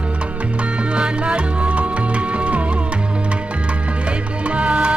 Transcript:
Nuan malu.